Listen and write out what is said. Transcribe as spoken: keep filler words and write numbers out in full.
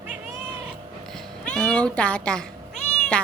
เอาตาตา